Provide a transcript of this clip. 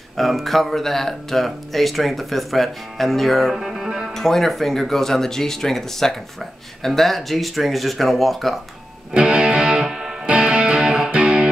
Cover that A string at the 5th fret, and your pointer finger goes on the G string at the 2nd fret. And that G string is just going to walk up.